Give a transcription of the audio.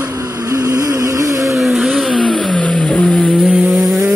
(no speech)